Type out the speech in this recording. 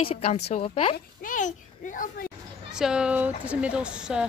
Deze kant zo op, hè? Nee. Zo, het is inmiddels.